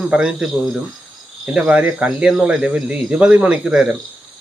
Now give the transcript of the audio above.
പറഞ്ഞിട്ട് പോലും എന്റെ ഭാര്യ കള്ളി എന്നുള്ള ലെവലിൽ 20 മണിക്കൂർ നേരം.